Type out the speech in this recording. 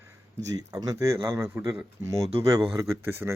জি, আপনাদের লালমাই ফুডের মধু ব্যবহার করতেছেন।